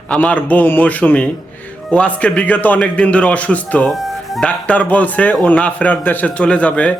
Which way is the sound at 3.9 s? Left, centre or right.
Centre.